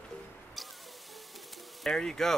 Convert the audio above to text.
There you go.